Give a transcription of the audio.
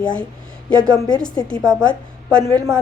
आहे. या गंभीर स्थितीबाबत पनवेल.